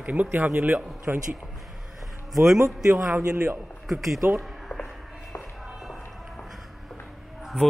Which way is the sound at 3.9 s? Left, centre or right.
Centre.